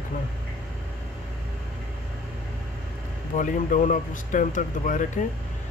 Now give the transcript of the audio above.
Volume down आप उस time तक दबाए रखें।